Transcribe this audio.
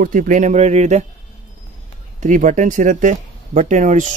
ಪೂರ್ತಿ plane embroidery ಇದೆ. 3 buttons ಇರುತ್ತೆ. ಬಟ್ಟೆ ನೋಡಿ.